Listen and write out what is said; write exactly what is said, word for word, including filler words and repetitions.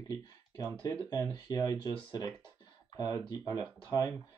Counted, and here I just select uh, the alert time.